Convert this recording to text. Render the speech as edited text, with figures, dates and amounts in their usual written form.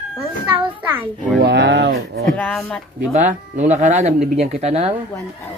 1,000. Wow. Oh. Salamat. Di ba? Nung nakaraan, nabigyan kita ng 1,000.